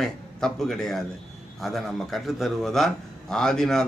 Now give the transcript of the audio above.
தப்பு கிடையாது. அதை நம்ம கற்றுத்தருவதுதான் ஆதிநாத.